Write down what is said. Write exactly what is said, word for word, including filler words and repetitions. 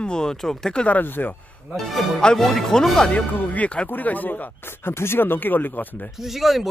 분 좀 댓글 달아주세요. 나 진짜 모르겠어. 아니 뭐 어디 거는 거 아니에요? 그거 위에 갈고리가 있으니까 한 두 시간 넘게 걸릴 것 같은데. 두 시간이 뭐.